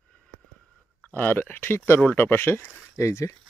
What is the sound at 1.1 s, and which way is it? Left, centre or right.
Speech, left.